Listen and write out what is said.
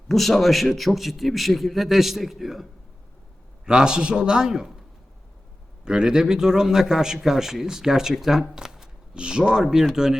Bu savaşı çok ciddi bir şekilde destekliyor. Rahatsız olan yok. Böyle de bir durumla karşı karşıyayız. Gerçekten zor bir dönem.